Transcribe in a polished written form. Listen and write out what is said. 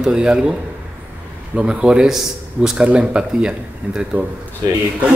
De algo, lo mejor es buscar la empatía entre todos. Sí.